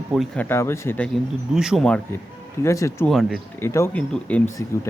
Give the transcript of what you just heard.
পরীক্ষাটা হবে সেটা কিন্তু 200 মার্কের, ঠিক আছে, 200। এটাও কিন্তু এমসিকিউ।